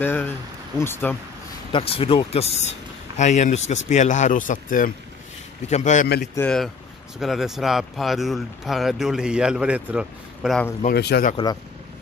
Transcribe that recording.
Onsdag. Dags för Dorcas här igen. Nu ska spela här då så att vi kan börja med lite så kallade sådär pareidolia eller vad det heter då. Kolla här, många kör här, kolla.